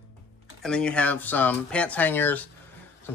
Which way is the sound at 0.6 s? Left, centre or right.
Centre.